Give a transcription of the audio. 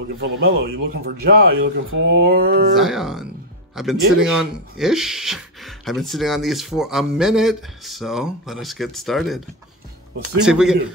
Looking for LaMelo. You looking for Ja? You looking for Zion? I've been sitting on ish. I've been sitting on these for a minute, so let us get started. Let's see what we do.